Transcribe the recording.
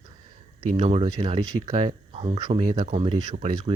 3 নম্বর রয়েছে নারী শিক্ষায় হংস মেহতা কমিটির সুপারিশগুলি।